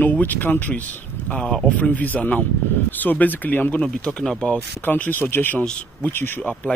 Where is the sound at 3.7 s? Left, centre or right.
Centre.